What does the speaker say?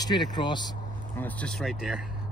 Straight across, and it's just right there.